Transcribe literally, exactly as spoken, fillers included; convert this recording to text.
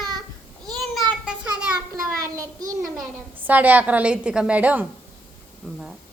ये ना आता साडे अकरा वाजले तीन ना मॅडम. साडे अकराला येते का मॅडम? बर.